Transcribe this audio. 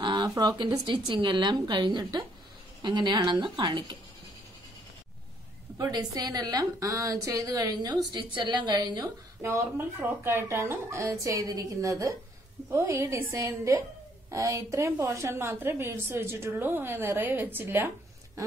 ഫ്രോക്കിന്റെ stitching എല്ലാം കഴിഞ്ഞിട്ട് എങ്ങനെയാണെന്ന് കാണിക്കാം. ഇപ്പോൾ ഡിസൈൻ എല്ലാം ചെയ്തു കഴിഞ്ഞു, സ്റ്റിച്ചെല്ലാം കഴിഞ്ഞു. നോർമൽ ഫ്രോക്കായിട്ടാണ് ചെയ്തിരിക്കുന്നത്. ഇപ്പോൾ ഈ ഡിസൈനിന്റെ ഇത്രയും പോർഷൻ മാത്രമേ ബീഡ്സ് വെച്ചിട്ടുള്ളൂ, നിറയെ വെച്ചില്ല.